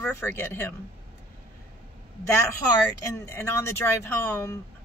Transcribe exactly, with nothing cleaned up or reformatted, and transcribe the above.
Forget him. That heart, and, and on the drive home,